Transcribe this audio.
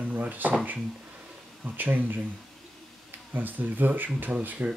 And right ascension are changing as the virtual telescope.